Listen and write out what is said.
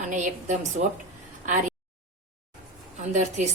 અને એકદમ સોફ્ટ. આ અંદરથી.